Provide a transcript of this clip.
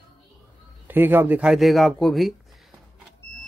ठीक है, अब दिखाई देगा आपको भी।